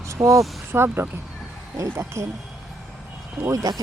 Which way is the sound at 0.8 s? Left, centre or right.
Right.